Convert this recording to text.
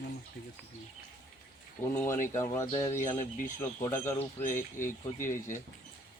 অনুমানিক আমাদের এখানে 20 লক্ষ টাকার উপরে এই ক্ষতি হয়েছে।